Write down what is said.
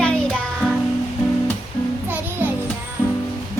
Da.